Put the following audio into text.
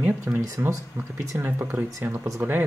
Метки нанесено светонакопительное покрытие, оно позволяет.